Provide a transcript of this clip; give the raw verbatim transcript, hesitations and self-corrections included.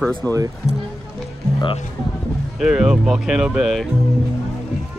Personally. Uh, here we go, Volcano Bay.